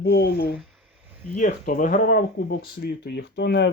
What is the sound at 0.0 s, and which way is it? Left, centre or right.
Speech, left.